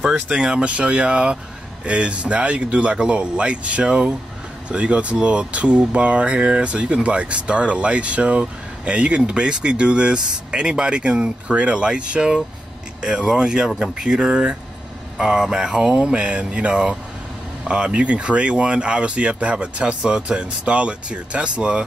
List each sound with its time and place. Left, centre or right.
0.3 s speech: centre